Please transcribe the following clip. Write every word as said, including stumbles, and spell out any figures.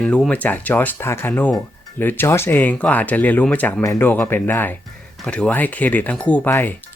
รู้มาจากจอชทาคาโนหรือจอชเองก็อาจจะเรียนรู้มาจากแมนโดก็เป็นได้ ก็ถือว่าให้เครดิตทั้งคู่ไป